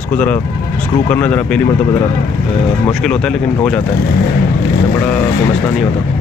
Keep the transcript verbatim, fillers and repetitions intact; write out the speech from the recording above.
इसको ज़रा स्क्रू करना ज़रा पहली मरतबा ज़रा मुश्किल होता है, लेकिन हो जाता है, इतना बड़ा कोई मसला नहीं होता।